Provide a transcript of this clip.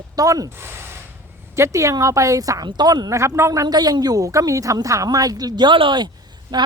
ต้น เจ๊เตียงเอาไป 3 ต้นนะครับ นอกนั้นก็ยังอยู่ก็มีถามมาอีกเยอะเลยนะครับ